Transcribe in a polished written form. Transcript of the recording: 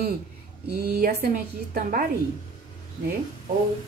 E a semente de tambari, né? Ou